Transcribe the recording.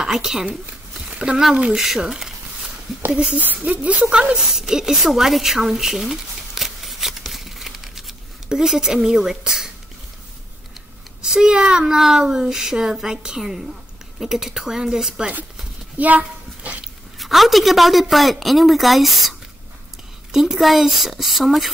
I can, but I'm not really sure. Because this origami is a rather challenging. Because it's a middle. So yeah, I'm not really sure if I can make a tutorial on this, but yeah, I'll think about it. But anyway, guys, thank you guys so much.